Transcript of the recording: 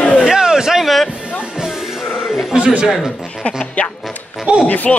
Yo, zijn we? Zo zijn we. Ja. Oeh. Die vlog.